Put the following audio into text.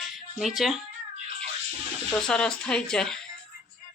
નીચે, તો સરસ થઈ જાય.